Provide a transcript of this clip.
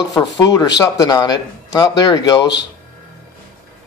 Look for food or something on it. Oh, there he goes.